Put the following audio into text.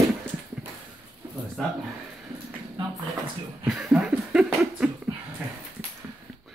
Stop. No, let's go. Huh? Let's go. Okay.